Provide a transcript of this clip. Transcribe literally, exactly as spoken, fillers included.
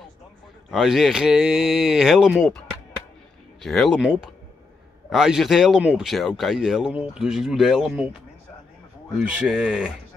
Hij zegt, eh, helm op. Ik zeg, helm op? Ja, hij zegt helm op. Ik zeg, oké, de helm op. Dus ik doe de helm op. Dus eh...